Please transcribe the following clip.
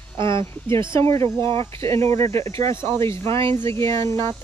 You know, somewhere to walk in order to address all these vines again, not